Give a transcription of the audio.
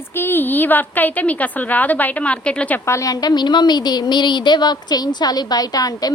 ఈ వర్క్ అయితే మీకు అసలు రాదు బయట మార్కెట్లో చెప్పాలి అంటే. మినిమం ఇది మీరు ఇదే వర్క్ చేయించాలి బయట అంటే.